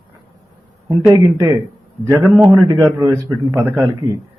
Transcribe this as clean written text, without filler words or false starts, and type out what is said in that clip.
ఉంటే గింటే జగన్మోహన్ రెడ్డి గారు ప్రవేశపెట్టిన పథకాలకి.